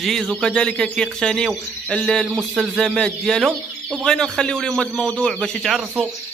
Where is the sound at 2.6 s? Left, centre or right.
Centre.